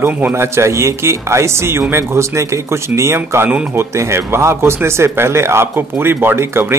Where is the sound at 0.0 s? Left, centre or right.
Right.